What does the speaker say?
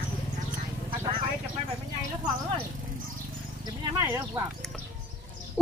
ถ้าจะไปจะไปแบบไม่ใหญ่แล้วพอเอ้ย เดี๋ยวไม่ใหญ่ไม่แล้วพวก